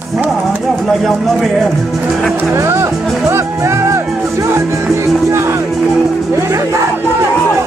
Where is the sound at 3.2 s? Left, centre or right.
Right.